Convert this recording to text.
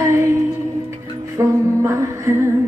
Take from my hand.